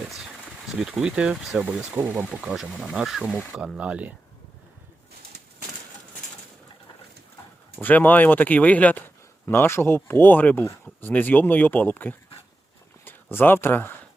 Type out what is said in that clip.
Слідкуйте, все обов'язково вам покажемо на нашому каналі. Вже маємо такий вигляд нашого погребу з незйомної опалубки. Завтра.